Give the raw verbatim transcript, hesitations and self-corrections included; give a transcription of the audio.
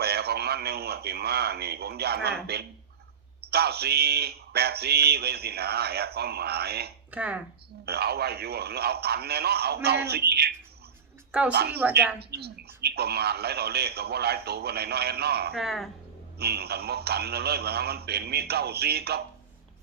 ปลของมันในงวดที่มานี่ ผมย่านมันเป็นเก้าสี่แปดสี่ไว้สินะแอบความหมาย ค่ะ เอาไว้อยู่หรือเอากันแน่เนาะเอาเก้าสี่ เก้าสี่บ่อาจารย์ นี่ประมาณหลายต่อเลขกับว่าหลายตัวบ่ไหนเนาะแอดเนาะ ค่ะ อืมกันบ่กันเลยว่ามันเป็นมีเก้าสี่กับ